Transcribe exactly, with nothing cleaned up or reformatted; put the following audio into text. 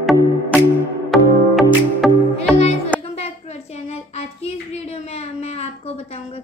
Hello guys, welcome back to our channel. आज की इस वीडियो में मैं आपको बताऊंगा।